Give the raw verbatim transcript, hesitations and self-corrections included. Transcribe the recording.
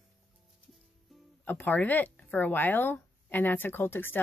a part of it for a while, and that's occultic stuff.